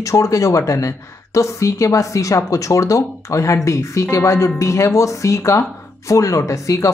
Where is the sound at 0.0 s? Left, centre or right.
Left.